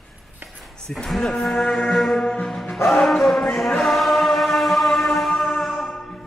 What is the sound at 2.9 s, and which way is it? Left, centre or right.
Speech, centre.